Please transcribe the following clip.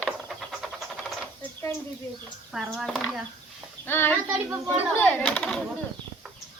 பரவாயில்லையா?